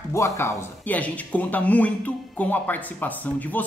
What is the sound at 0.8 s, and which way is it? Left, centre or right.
Speech, left.